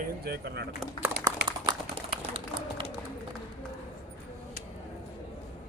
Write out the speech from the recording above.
Hind, Jai Karnataka.